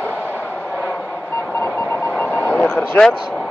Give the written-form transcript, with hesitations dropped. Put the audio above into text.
هي خرجات.